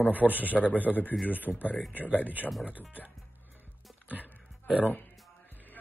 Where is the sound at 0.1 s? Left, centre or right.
Right.